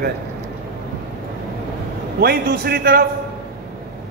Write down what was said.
गए। वहीं दूसरी तरफ।